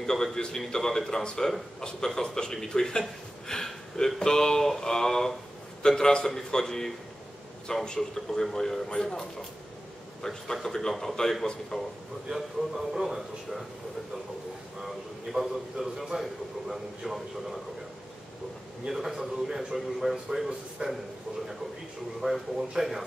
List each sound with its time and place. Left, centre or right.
0.0 s a man's voice: centre
10.2 s a man's voice: centre
12.3 s a man's voice: centre
15.3 s a man's voice: centre
18.9 s a man's voice: centre
20.8 s a man's voice: centre
22.2 s a man's voice: centre